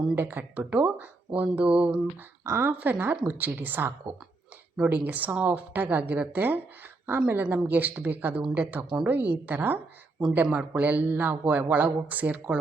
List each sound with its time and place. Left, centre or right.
0.2 s speech: right
2.4 s speech: right
2.7 s speech: right
10.2 s speech: centre